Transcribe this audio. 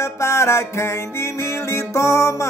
Para quem de mim lhe toma.